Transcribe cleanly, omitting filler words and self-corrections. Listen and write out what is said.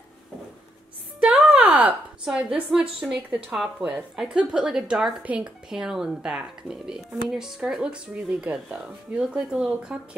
Stop! So I have this much to make the top with. I could put like a dark pink panel in the back, maybe. I mean, your skirt looks really good though. You look like a little cupcake.